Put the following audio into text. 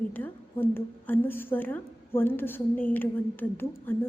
ಒಂದು ಅನುಸ್ವರ 1 0 ಇರುವಂಥದ್ದು.